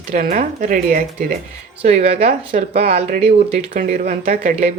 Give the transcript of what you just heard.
ಚಿತ್ರಾನ್ನ ready ಆಗ್ತಿದೆ. So ಇವಾಗ ಸ್ವಲ್ಪ ಆಲ್ರೆಡಿ ಹುರಿದಿಟ್ಕೊಂಡಿರುವಂಥ ಕಡಲೆ.